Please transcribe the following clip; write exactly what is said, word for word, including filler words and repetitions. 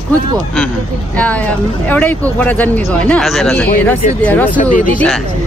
खुदको एउटै कोखबाट जन्मेको होइन, रसु रसु दिदी।